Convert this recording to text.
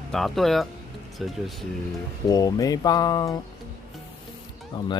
答对了，这就是火媒帮。那我们来。